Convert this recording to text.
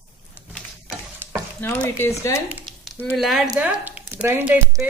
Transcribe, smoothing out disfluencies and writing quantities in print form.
Now it is done. We will add the grinded paste.